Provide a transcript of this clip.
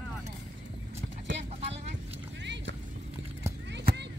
អាជាងបាល់ហ្នឹងហើយ។